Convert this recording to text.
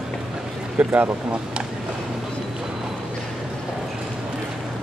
Good battle, come on.